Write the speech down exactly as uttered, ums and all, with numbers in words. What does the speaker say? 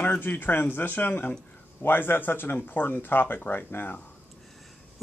Energy transition, and why is that such an important topic right now?